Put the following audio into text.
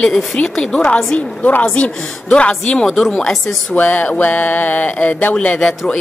الإفريقي دور عظيم، دور عظيم، دور عظيم ودور مؤسس ودولة ذات رؤية.